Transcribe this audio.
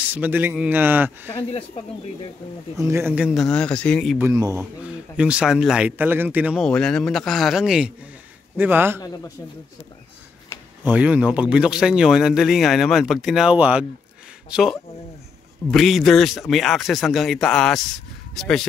Madaling Tsaka hindi laspag ang breeder kung Ang ganda nga kasi yung ibon mo, yung sunlight, talagang tinan mo, wala naman nakaharang eh. Di ba? Lalabas yan doon sa taas. Oh, yun, no? Pag binuksan yun, ang dali nga naman. Pag tinawag, so, breeders, may access hanggang itaas, especially.